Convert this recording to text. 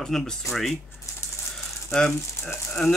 Was number 3. And